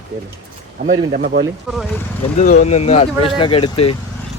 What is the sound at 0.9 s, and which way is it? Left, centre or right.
Speech, right.